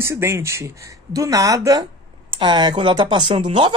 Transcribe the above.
Incidente. Do nada, quando ela tá passando novamente.